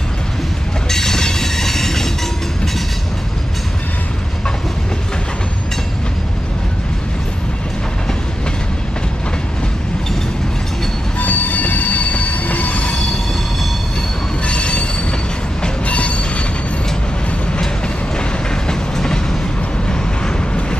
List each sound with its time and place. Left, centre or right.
0.8 s train: centre
11.1 s train: left
14.4 s train wheels squealing: left
15.8 s train: left
18.1 s train: centre